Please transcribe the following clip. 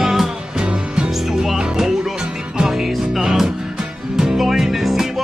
Sua oudosti ahistaa. Toinen.